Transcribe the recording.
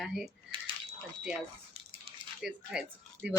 आहे, तर ते आज तेच खायचं. दिवस.